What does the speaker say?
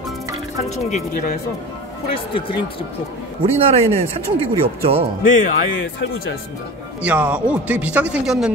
산청개구리라 해서 forest green tree frog. 우리나라에는 산청개구리 없죠? 네, 아예 살고 있지 않습니다. 이야, 오, 되게 비싸게 생겼는데.